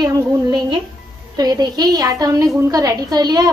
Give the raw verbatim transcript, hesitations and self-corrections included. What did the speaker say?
हम गूंद लेंगे। तो ये देखिए, ये आटा हमने गूंद कर रेडी कर लिया है।